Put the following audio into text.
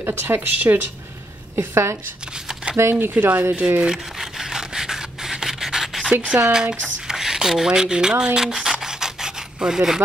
A textured effect, then you could either do zigzags or wavy lines or a bit of